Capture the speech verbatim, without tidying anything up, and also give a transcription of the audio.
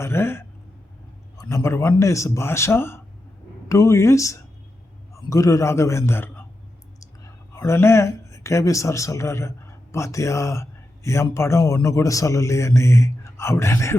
Number one is Basha, two is Guru Raghavendra. உடனே KB sir சொல்கிறாரு, பாத்தியா, என் படம் ஒன்று கூட சொல்லலையே நீ அப்படின்னு.